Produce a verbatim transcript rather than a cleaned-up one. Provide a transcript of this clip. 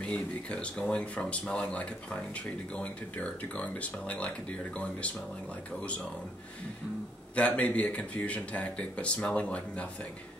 Me, because going from smelling like a pine tree to going to dirt to going to smelling like a deer to going to smelling like ozone, Mm-hmm. that may be a confusion tactic, but smelling like nothing.